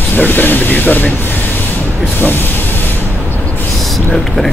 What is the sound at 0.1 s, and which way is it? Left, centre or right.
Speech, left.